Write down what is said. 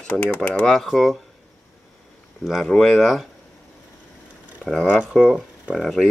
Sonido para abajo, la rueda para abajo, para arriba.